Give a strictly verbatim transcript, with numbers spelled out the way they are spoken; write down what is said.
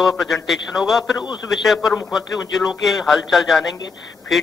Presentation होगा, फिर उस विषय पर मुख्यमंत्री उन जिलों के हालचाल जानेंगे।